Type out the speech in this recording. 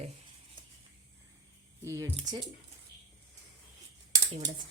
ഈ എഡ്ജ് ഇവിടെ.